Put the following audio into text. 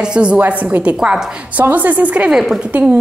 Versus o A54, só você se inscrever, porque tem